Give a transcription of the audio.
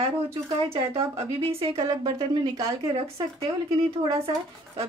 हो चुका है। चाहे तो आप अभी भी इसे एक अलग बर्तन में निकाल के रख सकते हो, लेकिन ये थोड़ा सा है तो।